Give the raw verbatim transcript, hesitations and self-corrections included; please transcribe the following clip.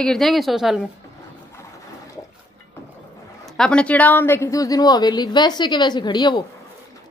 गिर जाएंगे सौ साल में। अपने चिड़ावा में देखी थी उस दिन वो हवेली, वैसे के वैसे खड़ी है वो।